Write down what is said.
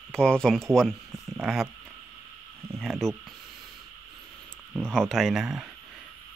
พอสมควรนะครับ นี่ฮะดู งูเห่าไทยนะฮะ